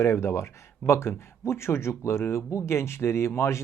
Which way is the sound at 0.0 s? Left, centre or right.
Left.